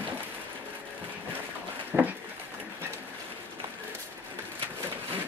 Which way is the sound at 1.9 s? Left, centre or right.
Right.